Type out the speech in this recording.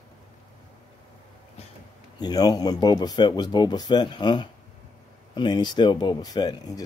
You know, when Boba Fett was Boba Fett, huh? I mean, he's still Boba Fett. He just